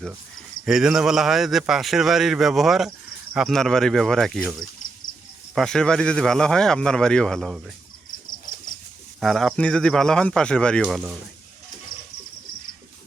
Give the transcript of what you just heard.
এই জন্য বলা হয় যে পাশের বাড়ির ব্যবহার আপনার বাড়ির ব্যবহার একই হবে। পাশের বাড়ি যদি ভালো হয় আপনার বাড়িও ভালো হবে, আর আপনি যদি ভালো হন পাশের বাড়িও ভালো হবে।